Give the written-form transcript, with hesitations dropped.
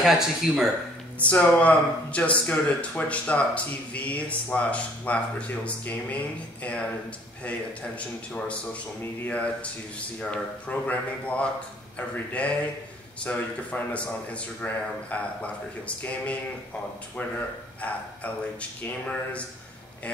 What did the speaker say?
Catch the humor. So just go to twitch.tv/laughterhealsgaming and pay attention to our social media to see our programming block every day. So you can find us on Instagram @laughterhealsgaming, on Twitter @LHGamers,